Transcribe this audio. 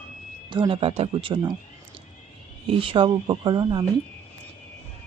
ধনে পাতা কুচোনো। এই সব উপকরণ আমি।